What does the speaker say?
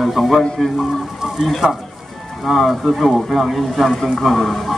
总冠军击赛，那这是我非常印象深刻的。